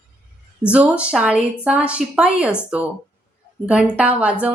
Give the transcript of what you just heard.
जो शाळेचा शिपाई असतो. घंटा.